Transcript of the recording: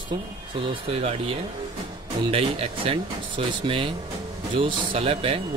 दोस्तों ये गाड़ी है Hyundai Accent। सो इसमें जो स्लैब है वो।